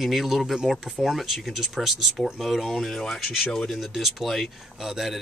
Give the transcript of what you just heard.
You need a little bit more performance, you can just press the sport mode on and it'll actually show it in the display that it